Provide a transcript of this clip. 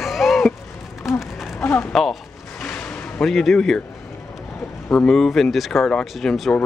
Oh. What do you do here? Remove and discard oxygen absorber.